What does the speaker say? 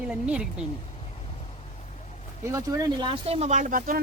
అన్నీ ఇరిగిపోయినాయి. ఇదిగో చూడండి, లాస్ట్ టైం వాళ్ళ పక్కన.